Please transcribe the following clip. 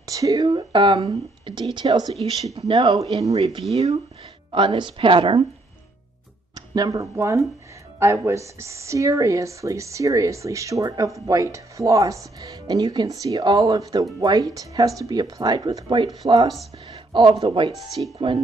Two details that you should know in review on this pattern. Number one, I was seriously, seriously short of white floss, and you can see all of the white has to be applied with white floss, all of the white sequins.